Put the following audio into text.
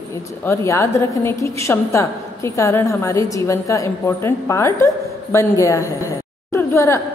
और याद रखने की क्षमता के कारण हमारे जीवन का इम्पोर्टेंट पार्ट बन गया है। कंप्यूटर द्वारा।